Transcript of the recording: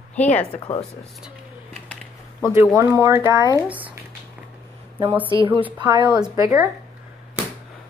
He has the closest. We'll do one more, guys. Then we'll see whose pile is bigger.